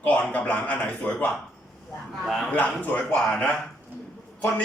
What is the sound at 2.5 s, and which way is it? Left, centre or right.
Speech, left.